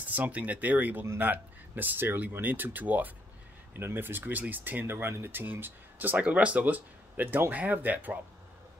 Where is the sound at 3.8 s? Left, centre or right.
Right.